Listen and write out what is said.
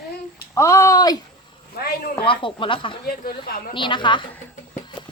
โอ้ย ตัวหกหมดแล้วค่ะ นี่นะคะ